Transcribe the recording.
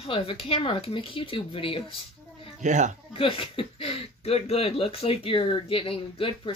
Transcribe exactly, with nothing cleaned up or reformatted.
Oh, I have a camera. I can make YouTube videos. Yeah. Good, good, good. Looks like you're getting good.